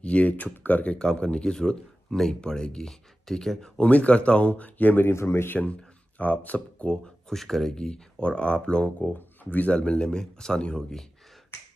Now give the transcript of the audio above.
ये छुप करके काम करने की ज़रूरत नहीं पड़ेगी। ठीक है, उम्मीद करता हूँ ये मेरी इन्फॉर्मेशन आप सबको खुश करेगी और आप लोगों को वीज़ा मिलने में आसानी होगी।